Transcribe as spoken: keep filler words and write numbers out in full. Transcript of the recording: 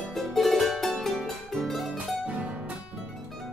(no speech)